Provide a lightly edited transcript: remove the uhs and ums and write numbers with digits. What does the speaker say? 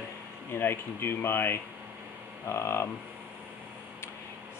And I can do my